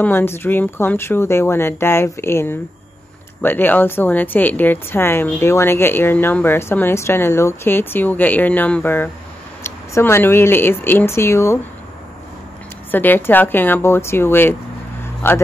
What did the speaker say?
Someone's dream come true. They want to dive in, but they also want to take their time. They want to get your number. Someone is trying to locate you, get your number. Someone really is into you, so they're talking about you with other.